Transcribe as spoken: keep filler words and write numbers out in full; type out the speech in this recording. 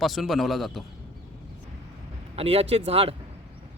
पासून बनवला जातो. आणि याचे झाड.